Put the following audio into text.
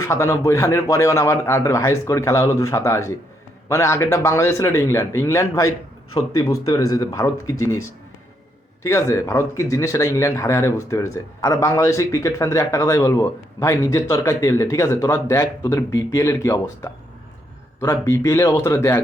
97 রানের পরে মানে আবার আর হাই স্কোর খেলা হলো 287। মানে আগেরটা বাংলাদেশ ছিল, এটা ইংল্যান্ড। ইংল্যান্ড ভাই সত্যি বুঝতে পেরেছে যে ভারত কি জিনিস, ঠিক আছে? ভারত কি জিনিস সেটা ইংল্যান্ড হারে হারে বুঝতে পেরেছে। আর বাংলাদেশি ক্রিকেট ফ্যানদের একটা কথাই বলবো ভাই, নিজের তরকায় তেল দে, ঠিক আছে? তোরা দেখ তোদের বিপিএল এর কি অবস্থা, তোরা বিপিএল এর অবস্থাটা দেখ।